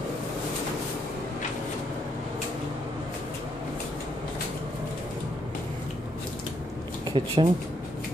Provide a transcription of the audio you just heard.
Kitchen.